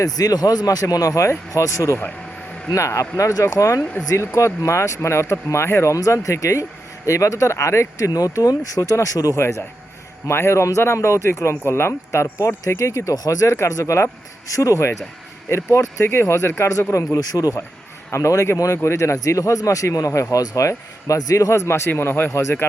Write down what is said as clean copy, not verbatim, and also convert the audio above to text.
জিলহজ মাসে মনে হয় হজ শুরু হয় না। আপনার যখন জিলকদ মাস মানে অর্থাৎ মাহে রমজান থেকেই ইবাদতের আরেকটি নতুন সূচনা শুরু হয়ে যায়। মাহে রমজান আমরা অতিক্রম করলাম, তারপর থেকেই কিন্তু হজের কার্যকলাপ শুরু হয়ে যায়। এরপর থেকেই হজের কার্যক্রমগুলো শুরু হয়। আমরা অনেকে মনে করি যে না, জিলহজ মাসেই মনে হয় হজ হয় বা জিলহজ মাসেই মনে হয় হজের।